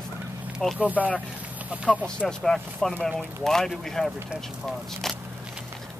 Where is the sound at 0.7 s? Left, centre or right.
Right.